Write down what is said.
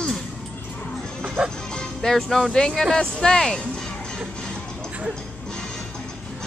There's no ding in this thing.